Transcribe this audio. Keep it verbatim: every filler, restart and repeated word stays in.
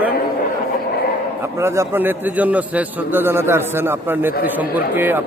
আপনারা যে আপনার নেত্রীর জন্য শেষ শ্রদ্ধা জানাতে আসছেন, আপনার নেত্রী সম্পর্কে।